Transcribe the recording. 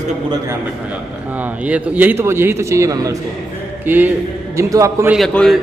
का पूरा ध्यान रखा जाता है। हाँ, यही तो चाहिए मेंबर्स को कि जिम तो आपको मिल गया, कोई।